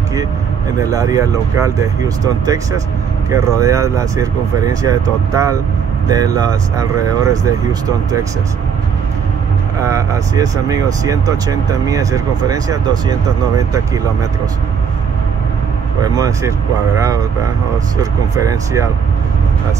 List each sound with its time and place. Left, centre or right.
0.8 s speech: centre
9.8 s speech: centre
16.0 s speech: centre
18.4 s speech: centre